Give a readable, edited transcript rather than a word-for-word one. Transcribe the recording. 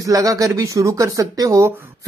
लगाकर भी शुरू कर सकते हो।